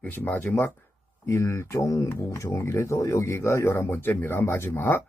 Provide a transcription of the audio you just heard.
이것이 마지막 일종, 무종 이래도 여기가 11번째입니다. 마지막.